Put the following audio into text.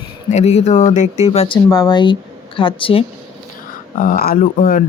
এদিকে তো দেখতেই পাচ্ছেন বাবাই খাচ্ছে আলু।